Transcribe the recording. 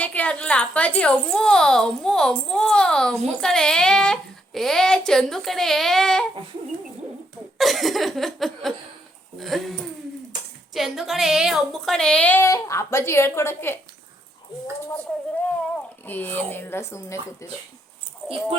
ಆಗ್ಲಿಲ್ಲ ಅಪ್ಪಾಜಿ. ಅಮ್ಮು ಅಮ್ಮು ಅಮ್ಮು ಅಮ್ಮು ಕಣೆ, ಏ ಚಂದು ಕಣೆ, ಚಂದು ಕಣೆ, ಅಮ್ಮು ಕಣೆ, ಅಪ್ಪಾಜಿ ಹೇಳ್ಕೊಡಕ್ಕೆ. ಏನಿಲ್ಲ, ಸುಮ್ಮನೆ ಕೂತಿರು. ಈ.